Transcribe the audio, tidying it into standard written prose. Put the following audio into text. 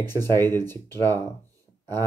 Exercise, etc.